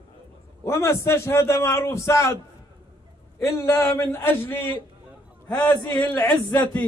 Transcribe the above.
وما استشهد معروف سعد إلا من أجل هذه العزة.